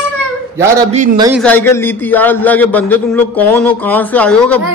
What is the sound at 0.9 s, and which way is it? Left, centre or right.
Speech, centre.